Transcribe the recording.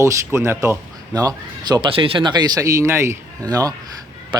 Post ko na to, no? So pasensya na kayo sa ingay, no?